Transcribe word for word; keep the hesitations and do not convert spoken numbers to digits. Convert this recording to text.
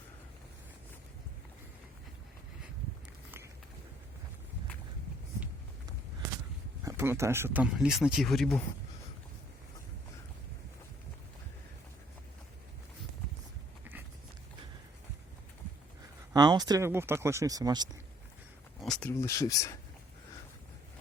Я пам'ятаю, що там ліс на тій горі був. А острів як був, так лишився, бачите. Острів лишився.